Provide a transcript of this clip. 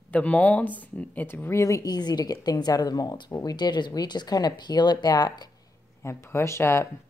The molds, it's really easy to get things out of the molds. What we did is we just kind of peel it back and push up.